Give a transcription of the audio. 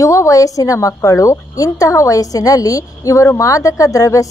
ಯುವ ವಯಸ್ಸಿನ ಮಕ್ಕಳು. ಇಂತಹ ವಯಸ್ಸಿನಲ್ಲಿ ಇವರು ಮಾದಕ ದ್ರವ್ಯ.